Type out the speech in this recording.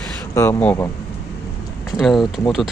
мова. Тому тут.